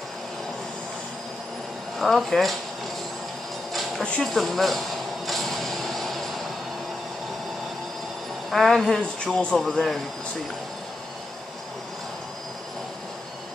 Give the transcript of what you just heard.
Okay. Let's shoot the middle. And his jewels over there, you can see.